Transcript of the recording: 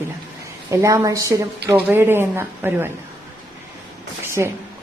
എല്ലാ മനുഷ്യരും പ്രൊവൈഡ് ചെയ്യുന്നവരുമല്ല. പക്ഷെ.